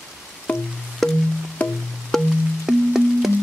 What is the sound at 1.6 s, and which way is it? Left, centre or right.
Music, left.